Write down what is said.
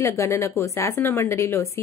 గణనకు శాసనమండలిలో.